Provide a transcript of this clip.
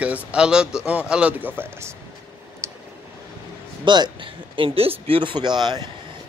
Because I love to go fast. But in this beautiful guy.